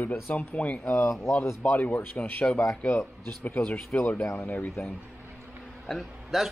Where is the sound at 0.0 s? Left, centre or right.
Left.